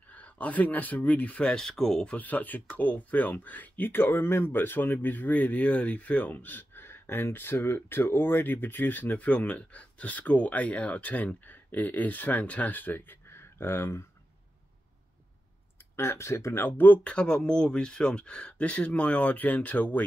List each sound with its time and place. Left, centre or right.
0.1 s speech: left
1.5 s speech: centre
2.0 s speech: left
16.0 s speech: left
16.6 s speech: left
17.0 s speech: left